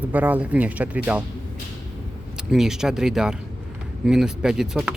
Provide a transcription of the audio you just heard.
Збирали. Ні, щедрий дар. Ні, щедрий дар. Мінус 5%.